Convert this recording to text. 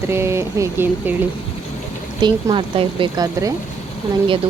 ಹೇಗೆ ಅಂತೇಳಿ ಥಿಂಕ್ ಮಾಡ್ತಾ ಇರಬೇಕಾದ್ರೆ ನನಗೆ ಅದು.